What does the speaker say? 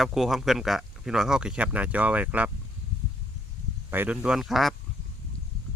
จับคู่ของเพื่อนกะพี่น้องเฮาก็แคปหน้าจอไว้ครับ ไปด่วนๆครับ